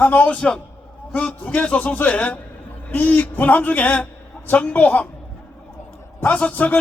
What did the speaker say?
한화오션 그 두 개 조선소에 미 군함 중에 정보함 5척을.